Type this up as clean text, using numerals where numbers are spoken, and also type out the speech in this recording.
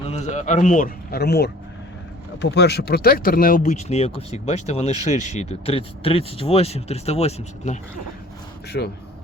Армор, армор. По-перше, протектор необичний, як у всіх. Бачите, вони ширші йдуть. 30, 38, 380. Ну. Що?